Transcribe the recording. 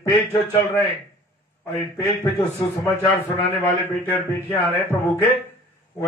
Page जो चल रहे हैं और इन पेज पे जो सुसमाचार सुनाने वाले बेटे और बेटियां आ रहे हैं प्रभु के, वो।